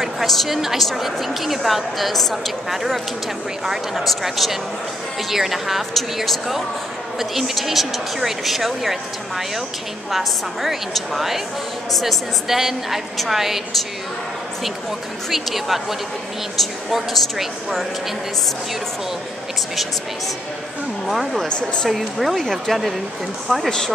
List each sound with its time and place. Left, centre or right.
0.0 s a sound: centre
0.6 s a woman's voice: centre
10.1 s a woman's voice: centre
15.2 s speech: centre
21.1 s speech: centre
21.5 s speech: left
21.9 s speech: centre